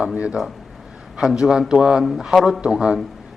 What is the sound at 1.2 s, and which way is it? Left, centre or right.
A man's voice, centre.